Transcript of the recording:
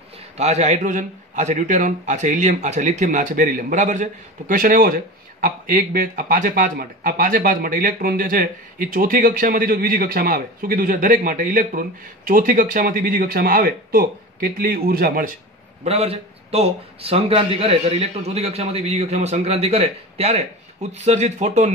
તો આ છે હાઇડ્રોજન, આ છે ડ્યુટેરોન, આ છે હિલિયમ, આ છે લિથિયમ, આ છે બેરિલિયમ, બરાબર છે? તો ક્વેશ્ચન એવો છે, આ એક, બે, આ પાંચે પાંચ માટે, આ પાંચે પાંચ માટે ઇલેક્ટ્રોન જે છે એ ચોથી કક્ષામાંથી જો બીજી કક્ષામાં આવે, શું કીધું છે? દરેક માટે ઇલેક્ટ્રોન ચોથી કક્ષામાંથી બીજી કક્ષામાં આવે તો કેટલી ઉર્જા મળશે, બરાબર છે? તો સંક્રાંતિ કરે ત્યારે ઇલેક્ટ્રોન ચોથી કક્ષામાંથી બીજી કક્ષામાં સંક્રાંતિ કરે ત્યારે ઉત્સર્જિત ફોટોન.